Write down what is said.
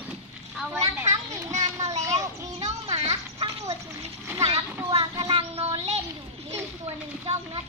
เอาไว้แบบครั้งหนึ่งนานมาแล้ว มีน้องหมาทั้งหมด3ตัวกำลังนอนเล่นอยู่ มีตัวหนึ่งจ้องหน้า